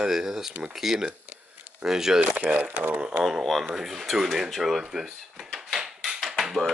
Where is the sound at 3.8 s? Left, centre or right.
Centre.